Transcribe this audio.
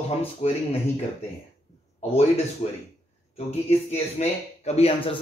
हम स्क्वेयरिंग नहीं करते हैं, अवॉइड स्क्वेयरिंग, क्योंकि इस केस में कभी आंसर।